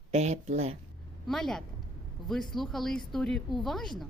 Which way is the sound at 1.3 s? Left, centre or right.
Centre.